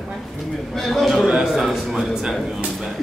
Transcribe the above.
Man, You know, last time somebody tapped me on the back.